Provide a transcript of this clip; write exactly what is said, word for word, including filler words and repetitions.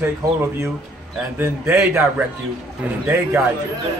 Take hold of you, and then they direct you, and then they guide you.